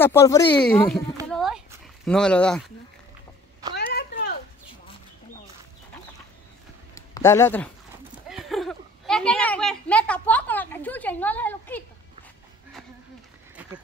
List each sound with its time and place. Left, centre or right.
0.0 s speech: centre
1.3 s dog: centre
2.0 s speech: centre
3.7 s a sound: left
7.0 s a woman's voice: centre
13.6 s a sound: centre